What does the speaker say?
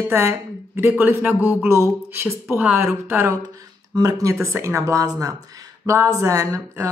Kdekoliv na Google, 6 pohárů, tarot, mrkněte se i na blázna. Blázen.